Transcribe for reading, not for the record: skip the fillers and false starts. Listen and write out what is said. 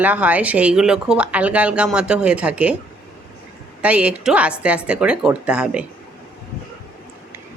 হয় সেইগুলো খুব আলগা আলগা মতো হয়ে থাকে, তাই একটু আস্তে আস্তে করে করতে হবে।